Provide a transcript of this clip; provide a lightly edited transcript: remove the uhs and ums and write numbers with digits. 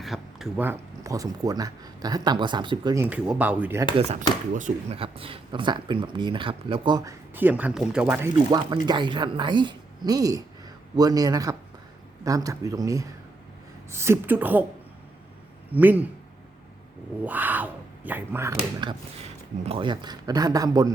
ครับ ถือว่าพอสมควรนะ แต่ถ้าต่ำกว่า 30 ก็ยังถือว่าเบาอยู่ดี ถ้าเกิน 30 ถือว่าสูงนะครับ ลักษณะเป็นแบบนี้นะครับ แล้วก็ที่สำคัญผมจะวัดให้ดูว่ามันใหญ่ขนาดไหน นี่ เวอร์เนียนะครับ ด้ามจับอยู่ตรงนี้ 10.6 มิล ว้าว ใหญ่มากเลยนะครับ ผมขออนุญาตแล้วด้านบน